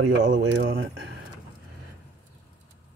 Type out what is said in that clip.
All the way on it.